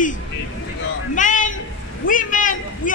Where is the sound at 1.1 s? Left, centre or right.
Left.